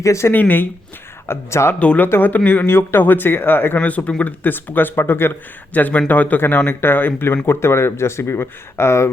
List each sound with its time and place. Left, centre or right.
0.0 s speech: left
0.3 s speech: left
1.3 s speech: left
1.8 s speech: left
2.0 s speech: left
3.8 s speech: left
5.7 s speech: left